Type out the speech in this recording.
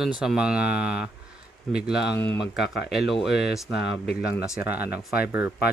Sa mga biglaang magkaka-LOS na biglang nasiraan ng fiber patch.